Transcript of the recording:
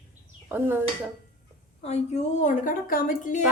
ഒന്നാം ദിവസം. അയ്യോ, ഓണ് കടക്കാൻ പറ്റില്ല.